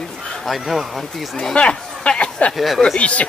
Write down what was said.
I know, aren't these neat? Yeah, Crazy.